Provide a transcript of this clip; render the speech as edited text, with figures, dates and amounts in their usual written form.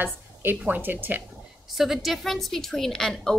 A pointed tip. So the difference between an